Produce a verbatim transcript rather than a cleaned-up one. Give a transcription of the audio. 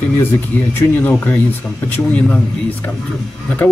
Языке, что не на украинском, почему не на английском? На кого?